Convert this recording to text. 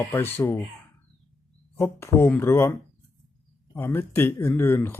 ไปสู่ภพภูมิหรือว่ามิติอื่นๆ